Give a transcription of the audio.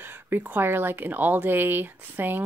require like an all-day thing.